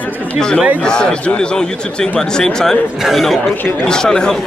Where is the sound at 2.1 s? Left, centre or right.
Centre.